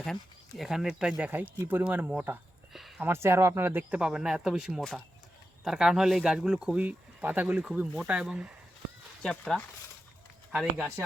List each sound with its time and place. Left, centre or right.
0.0 s speech: centre
3.0 s speech: right; by 6.8 s centre
6.8 s speech: right
9.2 s speech: centre
10.5 s speech: centre